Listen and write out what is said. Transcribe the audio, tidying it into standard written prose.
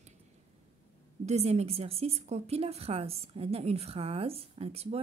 Deuxième exercice, copie la phrase. عندنا une phrase غنكتبوها.